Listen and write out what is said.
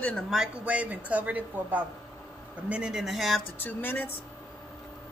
In the microwave and covered it for about a minute and a half to 2 minutes.